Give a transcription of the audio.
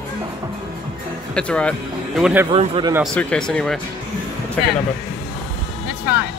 It's alright. We wouldn't have room for it in our suitcase anyway. Ticket number. Let's try.